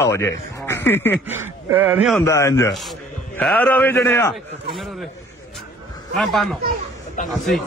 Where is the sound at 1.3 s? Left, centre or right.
Centre.